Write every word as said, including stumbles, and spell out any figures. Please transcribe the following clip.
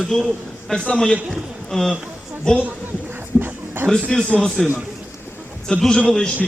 Зору, так само як е, Бог хрестив свого сина. Це дуже величний.